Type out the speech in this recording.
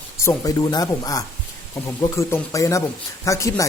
ส่งไปดูนะผมอ่ะของผมก็คือตรงเป๊ะนะผมถ้าคลิปไหน